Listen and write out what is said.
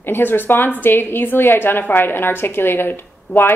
In his response, Dave easily identified and articulated why